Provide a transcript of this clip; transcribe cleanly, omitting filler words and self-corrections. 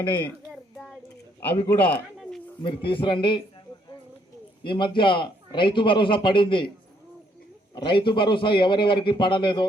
అని అవి కూడా మీరు తీసురండి. ఈ మధ్య రైతు భరోసా పడింది. రైతు భరోసా ఎవరెవరికి పడలేదో.